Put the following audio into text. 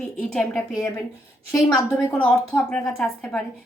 এই টাইমটা পেয়ে যাবেন। সেই মাধ্যমে কোনো অর্থ আপনার কাছে আসতে পারে।